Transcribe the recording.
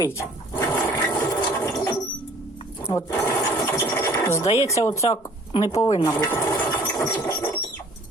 От, здається, оця не повинна бути.